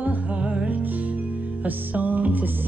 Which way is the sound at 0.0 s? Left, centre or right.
Right.